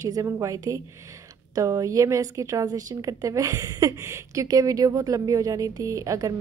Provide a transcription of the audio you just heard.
चीज़ें मंगवाई थी। तो ये मैं इसकी ट्रांजिशन करते हुए क्योंकि वीडियो बहुत लंबी हो जानी थी अगर।